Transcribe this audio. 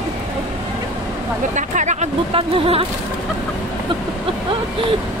Bataka ra kag butang ha.